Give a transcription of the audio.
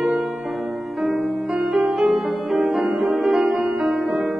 (no speech)